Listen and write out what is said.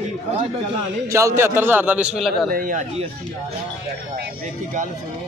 چل 73,000 دا، بسم اللہ کر۔ نہیں حاجی، 80 لا رہیا بیٹھا ہے۔ ویکھیں، گل سنو۔